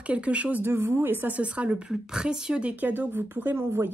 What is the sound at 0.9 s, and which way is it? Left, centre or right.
A woman's voice, right.